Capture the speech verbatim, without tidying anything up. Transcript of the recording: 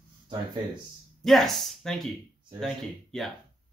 Dying Fetus. Yes! Thank you. Seriously? Thank you. Yeah.